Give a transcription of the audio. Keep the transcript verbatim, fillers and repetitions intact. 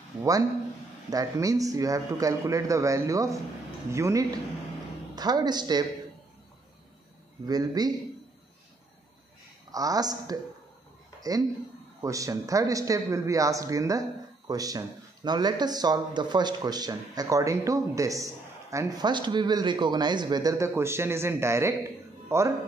one. That means you have to calculate the value of unit. Third step will be asked in question. Third step will be asked in the question. Now let us solve the first question according to this. And first we will recognize whether the question is in direct or